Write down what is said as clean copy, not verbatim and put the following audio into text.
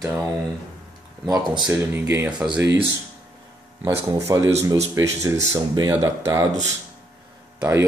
Então, não aconselho ninguém a fazer isso. Mas como eu falei, os meus peixes eles são bem adaptados. Tá? E